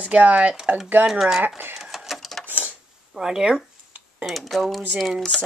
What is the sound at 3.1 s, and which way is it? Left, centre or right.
Speech, centre.